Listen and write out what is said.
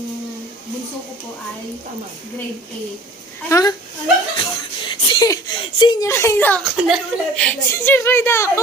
Bunso ko po ay grade 8. Ha? Senior high na ako na. Senior high na ako.